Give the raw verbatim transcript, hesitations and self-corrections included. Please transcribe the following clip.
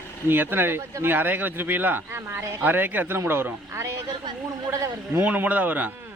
நீங்கள் எத்தனை நீங்கள் அரை ஏக்கர் வச்சிருப்பீங்களா? ஆமாம், அரை ஏக்கர். அரை ஏக்கர் எத்தனை மூடை வரும்? அரை ஏக்கருக்கு மூணு மூடை தான் வருது. மூணு மூடை தான் வரும்.